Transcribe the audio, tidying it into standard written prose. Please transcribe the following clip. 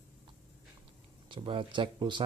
Coba cek pulsa.